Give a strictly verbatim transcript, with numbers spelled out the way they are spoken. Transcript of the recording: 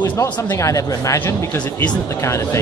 It's not something I'd ever imagined because it isn't the kind of thing.